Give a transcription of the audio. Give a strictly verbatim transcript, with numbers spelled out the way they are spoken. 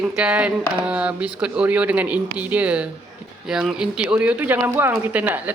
Kan uh, biskut Oreo dengan inti dia. Yang inti Oreo tu jangan buang, kita nak.